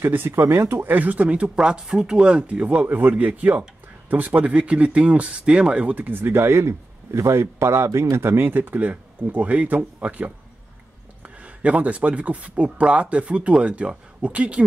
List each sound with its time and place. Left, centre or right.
0.0 s speech: right
0.4 s speech: right
6.4 s speech: right
7.2 s speech: right